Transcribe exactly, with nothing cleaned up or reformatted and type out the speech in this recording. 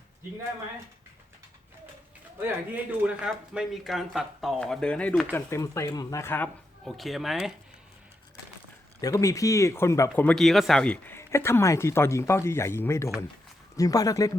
ยิงได้ไหม ก็อย่างที่ให้ดูนะครับ ไม่มีการตัดต่อเดินให้ดูกันเต็มๆนะครับ โอเคไหม เดี๋ยวก็มีพี่คนแบบคนเมื่อกี้ก็แซวอีกเอ๊ะทำไมทีตอนยิงเป้าใหญ่ๆยิงไม่โดน ยิงเป้าเล็กๆ